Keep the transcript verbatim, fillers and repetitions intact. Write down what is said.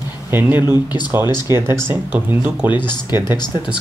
Henry Louis किस college के अध्यक्ष हैं? तो हिंदू कॉलेज के अध्यक्ष थे। तो।